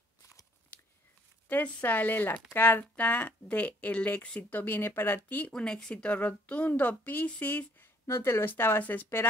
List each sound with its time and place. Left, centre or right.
1.5 s speech: left
5.5 s speech: centre